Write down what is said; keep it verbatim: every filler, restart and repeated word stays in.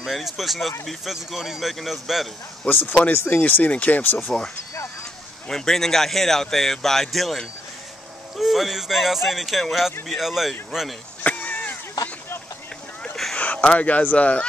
Man, he's pushing us to be physical and he's making us better. What's the funniest thing you've seen in camp so far? When Brandon got hit out there by Dylan. The funniest thing I've seen in camp would have to be L A running. All right, guys. Uh,